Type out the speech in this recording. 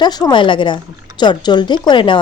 সময় লাগে না, চটজলদি করে নেওয়া।